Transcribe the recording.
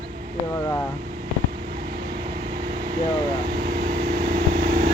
ते बघा, ते बघा.